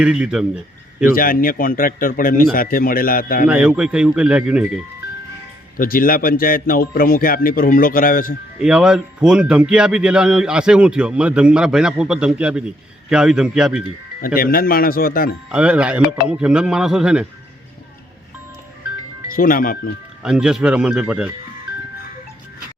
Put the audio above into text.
ઘેરી લીધો એમને એવું. બીજા અન્ય કોન્ટ્રાક્ટર પણ એમની ના. સાથે મળેલા હતા? ના, એવું કંઈ લાગ્યું નહીં કંઈ. તો જિલ્લા પંચાયતના ઉપપ્રમુખે આપની પર હુમલો કરાવ્યો છે? એ હવે ફોન ધમકી આપી હતી, એટલે આશે હું થયો, મને મારા ભાઈના ફોન પર ધમકી આપી હતી કે આવી ધમકી આપી હતી. અને તેમના જ માણસો હતા ને? હવે એમના પ્રમુખ એમના જ માણસો છે ને. શું નામ આપનું? અંજેશભાઈ રમણભાઈ પટેલ.